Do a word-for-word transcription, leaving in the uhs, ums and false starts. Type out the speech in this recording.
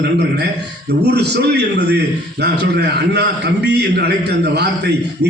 நண்பர்களே, இந்த ஒரு சொல் என்பது நான் சொல்றேன், அண்ணா தம்பி என்று அழைத்த அந்த வார்த்தை.